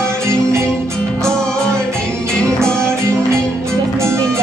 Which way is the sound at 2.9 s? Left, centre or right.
Right.